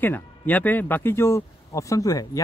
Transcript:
ठीक है ना। यहाँ पे बाकी जो ऑप्शन जो है।